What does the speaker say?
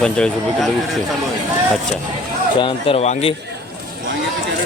45 रुपये किलो विकतोय. अच्छा, त्यानंतर वांगे? वांग्याचे कॅरेट.